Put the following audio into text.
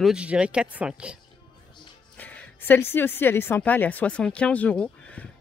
L'autre, je dirais 4-5. Celle-ci aussi, elle est sympa, elle est à 75 €.